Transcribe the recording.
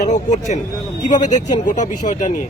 করছেন, কিভাবে দেখছেন গোটা বিষয়টা নিয়ে?